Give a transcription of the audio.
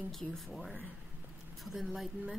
Thank you for the enlightenment.